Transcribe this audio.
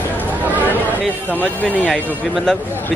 ये समझ में नहीं आई टोपी, मतलब।